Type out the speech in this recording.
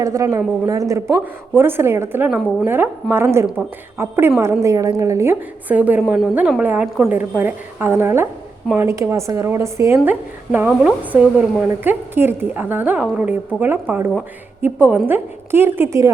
இடத்துல நாம் உணர்ந்திருப்போம், ஒரு சில இடத்துல நம்ம உணர மறந்திருப்போம். அப்படி மறந்த இடங்கள்லையும் சிவபெருமான் வந்து நம்மளை ஆட்கொண்டு இருப்பார். அதனால் மாணிக்க வாசகரோடு சேர்ந்து நாமளும் சிவபெருமானுக்கு கீர்த்தி, அதாவது அவருடைய புகழை பாடுவோம். இப்போ வந்து கீர்த்தி திரு.